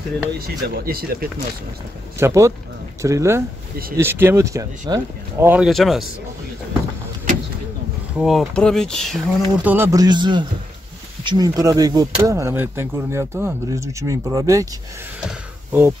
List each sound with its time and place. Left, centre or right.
0.4 s speech: right
2.1 s speech: centre
8.2 s speech: centre
15.2 s a sound: centre